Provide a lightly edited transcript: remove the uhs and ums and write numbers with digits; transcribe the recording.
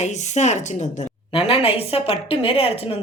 நைஸாக அரைச்சின்னு வந்துடும். நல்லா நைஸாக பட்டு மாரி அரைச்சின்னு.